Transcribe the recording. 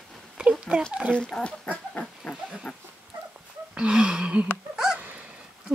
Tripp, trapp, trull.